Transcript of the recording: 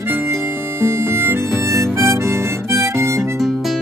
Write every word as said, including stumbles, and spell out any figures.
(no speech)